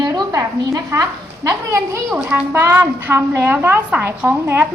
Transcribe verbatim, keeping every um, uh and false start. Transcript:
ในรูปแบบนี้นะคะ นักเรียนที่อยู่ทางบ้านทำแล้วได้สายคล้องแมส